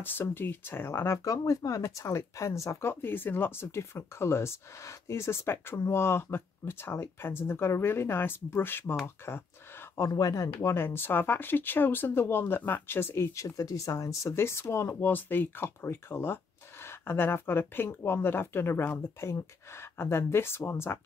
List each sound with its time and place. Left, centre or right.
0.0 s speech: left
9.9 s speech: left